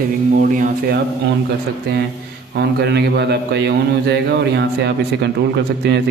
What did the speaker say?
Saving mode यहाँ से आप ऑन कर सकते हैं। ऑन करने के बाद आपका ये ऑन हो जाएगा और यहाँ से आप इसे कंट्रोल कर सकते हैं। जैसे।